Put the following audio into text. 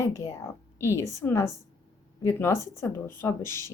Girl. Is у нас відноситься до особи she.